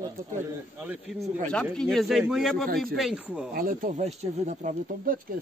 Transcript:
Ale film Czapki nie zdejmuję, bo mi pękło. Ale to weźcie wy naprawdę tą beczkę.